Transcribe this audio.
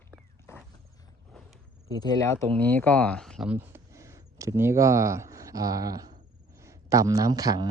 ปีที่แล้วตรงนี้ก็ จุดนี้ก็ ต่ำน้ำขัง